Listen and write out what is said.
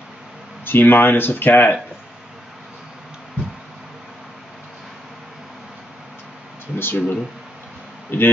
T minus of cat. Mr. Little. It